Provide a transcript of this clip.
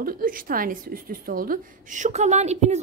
3 tanesi üst üste oldu. Şu kalan ipiniz